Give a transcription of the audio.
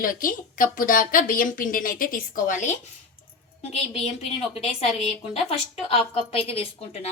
లోకి కప్పు దాకా బియ్యం పిండిని అయితే తీసుకోవాలి. ఇంకా ఈ బియ్యం పిండిని ఒకటేసారి వేయకుండా first half cup అయితే వేసుకుంటున్నాను.